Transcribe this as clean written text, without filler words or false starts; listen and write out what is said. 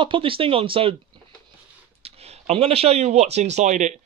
I put this thing on, so I'm going to show you what's inside it.